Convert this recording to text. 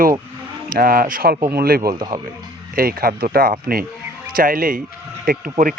স্বল্প মূল্যেই বলতে হবে। এই খাদ্যটা আপনি চাইলেই একটু পরীক্ষা।